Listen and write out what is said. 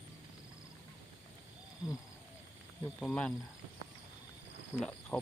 อยู่ประมาณพุ้นละ เขา